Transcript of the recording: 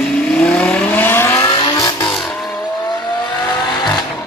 (no speech)